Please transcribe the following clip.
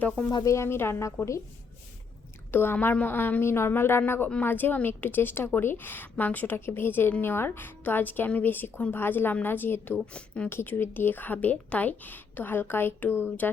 রকমভাবেই আমি রান্না করি। তো আমি নর্মাল রান্না মাঝেও আমি একটু চেষ্টা করি মাংসটাকে ভেজে নেওয়ার। তো আজকে আমি বেশিক্ষণ ভাজলাম না, যেহেতু খিচুড়ি দিয়ে খাবে তাই। তো হালকা একটু।